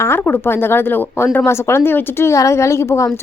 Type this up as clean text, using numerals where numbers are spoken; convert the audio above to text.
யார் கொடுப்பா இந்த காலத்தில்? 1.5 மாதம் குழந்தைய வச்சுட்டு யாராவது வேலைக்கு போக.